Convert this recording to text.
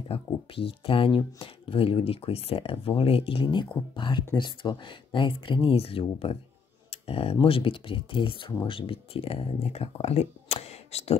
Nekako u pitanju, dvoje ljudi koji se vole ili neko partnerstvo najiskrenije iz ljubavi. Može biti prijateljstvo, može biti nekako, ali što